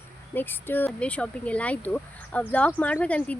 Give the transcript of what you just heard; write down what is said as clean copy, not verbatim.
Next ಮದುವೆ shopping ಎಲ್ಲ ಆಯಿತು. ವ್ಲಾಗ್ ಮಾಡಬೇಕಂತಿದ್ದೆ.